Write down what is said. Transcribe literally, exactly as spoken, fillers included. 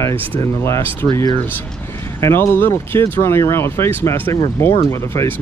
In the last three years. And all the little kids running around with face masks, they were born with a face